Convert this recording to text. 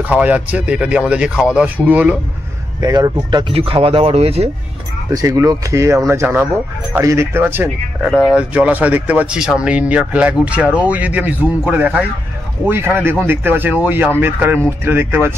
খাওয়া যাচ্ছে। তো এটা দিয়ে আমাদের যে খাওয়া দাওয়া শুরু হলো, ব্যাগে আরও টুকটাক কিছু খাওয়া দাওয়া রয়েছে, তো সেগুলো খেয়ে আমরা জানাবো। আর এই দেখতে পাচ্ছেন একটা জলাশয় দেখতে পাচ্ছি, সামনে ইন্ডিয়ার ফ্ল্যাগ উঠছে। আর ওই যদি আমি জুম করে দেখাই, ওইখানে দেখুন দেখতে পাচ্ছেন ওই আম্বেদকরের মূর্তিটা দেখতে পাচ্ছেন।